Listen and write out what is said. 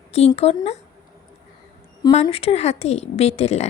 কিঙ্কর না? মানুষটার হাতে বেতের লাঠি।